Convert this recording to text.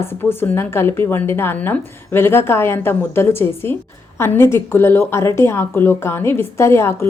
పసుపు సున్నం కలిపి వండిన అన్నం వెలగకాయంత ముద్దలు చేసి అన్ని దిక్కులలో అరటి ఆకులో కానీ విస్తరి ఆకులో.